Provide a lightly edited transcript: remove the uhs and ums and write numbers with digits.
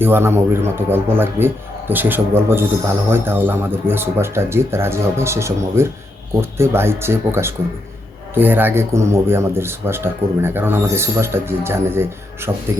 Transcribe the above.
দিওয়ানা মুভির মতো গল্প লাগবে। তো সেসব গল্প যদি ভালো হয় তাহলে আমাদের প্রিয় সুপারস্টার জিৎ রাজি হবে সেসব মুভির করতে বা ইচ্ছে প্রকাশ করবে। তো এর আগে কোনো মুভি আমাদের সুপারস্টার করবে না, কারণ আমাদের সুপারস্টার জিৎ জানে যে সব থেকে।